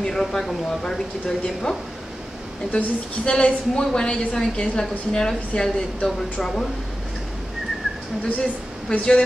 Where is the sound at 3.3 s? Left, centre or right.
Centre.